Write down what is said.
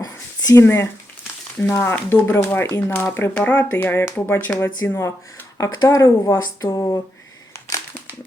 Ціни на добрива і на препарати. Я як побачила ціну Актари у вас, то.